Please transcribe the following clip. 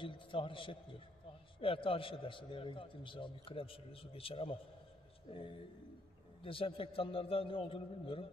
Cildi tahriş etmiyor. Eğer tahriş ederse de eve gittiğimiz zaman bir krem süreriz, o geçer ama dezenfektanlarda ne olduğunu bilmiyorum.